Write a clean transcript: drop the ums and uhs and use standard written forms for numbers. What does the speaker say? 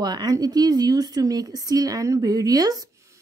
And it is used to make steel and various.